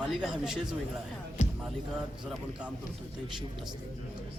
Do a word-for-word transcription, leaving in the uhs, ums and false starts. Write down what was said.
मालिका हा विषयच वेगळा आहे. मालिका जर आपण काम करतोय तर एक शिफ्ट असते.